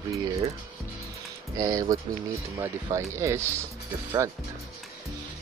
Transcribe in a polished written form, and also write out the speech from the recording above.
Rear, and what we need to modify is the front.